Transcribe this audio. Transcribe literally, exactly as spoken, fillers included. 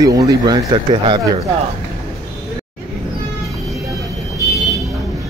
The only branch that they have here.